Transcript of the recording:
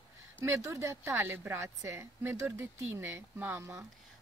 Mi-e dor de-a tale brațe, mi-e dor de tine, mamă.